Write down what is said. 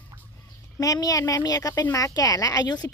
แม่เมียดแม่เมียดก็เป็นม้าแก่และอายุ